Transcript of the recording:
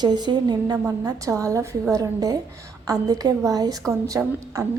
చేసి నిన్న మొన్న చాలా ఫీవర్ ఉండే, అందుకే వాయిస్ కొంచెం.